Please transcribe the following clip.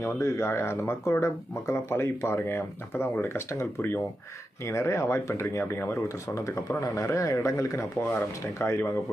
வந்து அந்த மக்களோட மக்களாக பழகி பாருங்கள், அப்போ தான் உங்களோட கஷ்டங்கள் புரியும். நீங்கள் நிறைய அவாய்ட் பண்ணுறீங்க அப்படிங்கிற மாதிரி ஒருத்தர் சொன்னதுக்கப்புறம் நான் நிறைய இடங்களுக்கு நான் போக ஆரம்பிச்சிட்டேன். காய்கறி வாங்க.